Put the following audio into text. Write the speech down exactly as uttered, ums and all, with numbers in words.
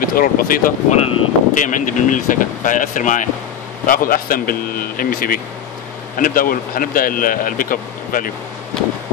Error بسيطة وأنا القيم عندي بال millisecond، فهيأثر معايا، فاخد أحسن بال MCB. هنبدا أول هنبدا ال pick up value.